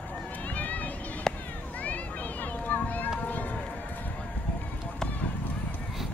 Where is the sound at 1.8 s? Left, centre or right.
Left.